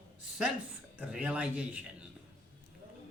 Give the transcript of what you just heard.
Self-realization.